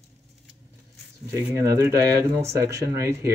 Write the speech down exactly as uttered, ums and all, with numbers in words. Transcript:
So I'm taking another diagonal section right here.